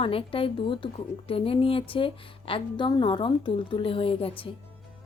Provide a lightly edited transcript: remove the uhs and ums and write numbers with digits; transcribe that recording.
অনেকটাই দুধ টেনে নিয়েছে, একদম নরম তুলতুলে হয়ে গেছে।